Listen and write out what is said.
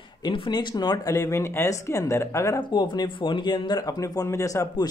Infinix Note 11s के अंदर अगर आपको अपने फ़ोन के अंदर, अपने फ़ोन में जैसा आपको